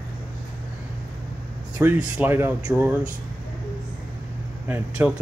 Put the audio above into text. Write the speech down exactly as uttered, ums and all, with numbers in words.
Three slide-out drawers and tilt.